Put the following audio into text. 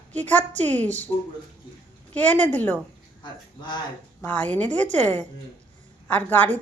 কি খাচ্ছিস? কে এনে দিল? ভাই। ভাই এনে দিয়েছে? আর গাড়ি।